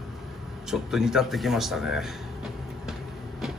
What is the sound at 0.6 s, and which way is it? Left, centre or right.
Speech, centre.